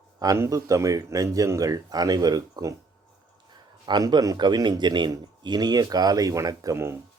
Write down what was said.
அன்பு தமிழ் நெஞ்சங்கள் அனைவருக்கும் அன்பன் கவிநெஞ்சனின் இனிய காலை வணக்கமும்.